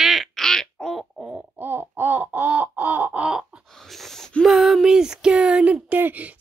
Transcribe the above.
Mommy's gonna dance.